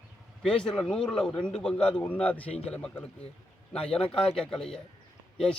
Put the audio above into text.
பேசுகிற 100ல் ஒரு 2 பங்காவது ஒன்றாவது செய்யுங்களே மக்களுக்கு. நான் எனக்காக கேட்கலையே. என்.